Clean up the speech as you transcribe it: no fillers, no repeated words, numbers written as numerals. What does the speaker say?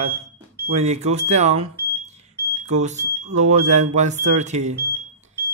When it goes down, goes lower than 130.